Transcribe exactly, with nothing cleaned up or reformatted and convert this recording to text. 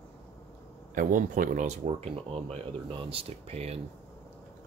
At one point when I was working on my other nonstick pan,